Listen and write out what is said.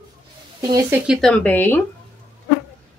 Tem esse aqui também.